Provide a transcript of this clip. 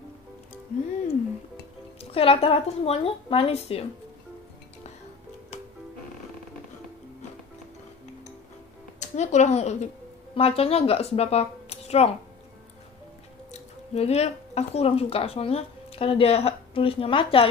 Oke, rata-rata semuanya manis sih. Ini kurang, matchanya nggak seberapa strong. Jadi aku kurang suka soalnya karena dia tulisnya matcha.